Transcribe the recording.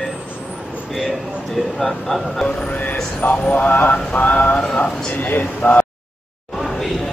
Kiñci ratanaṃ pūretvā pāramī